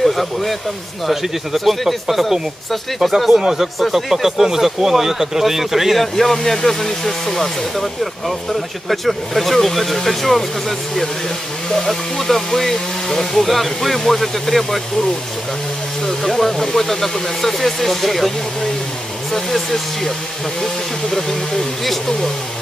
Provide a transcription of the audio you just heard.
Об этом знаете. Сошлитесь на закон, по какому закону я как гражданин Украины? Я вам не обязан ничего ссылаться. Это во-первых. А во-вторых, Значит, хочу вам сказать следующее. Что откуда вы, как вы можете требовать у Рубчика какой-то документ? В соответствии с чем? Гражданин Украины. В соответствии с чем? В соответствии с чем, что гражданин Украины. И что?